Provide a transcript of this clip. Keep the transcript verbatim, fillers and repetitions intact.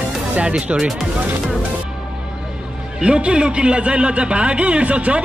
Sad story. लुकी लुकी लजाइ लजाइ भागी हिँड्छ जब।